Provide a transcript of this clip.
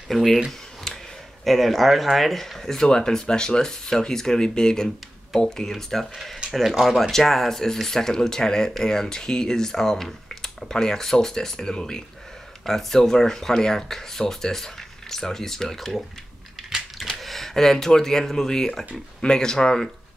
And weird. And then Ironhide is the weapon specialist, so he's going to be big and bulky and stuff. And then Autobot Jazz is the second lieutenant, and he is a Pontiac Solstice in the movie. Silver Pontiac Solstice, so he's really cool. And then toward the end of the movie, Megatron